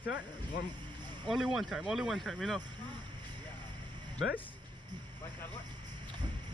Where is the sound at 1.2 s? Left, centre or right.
Centre.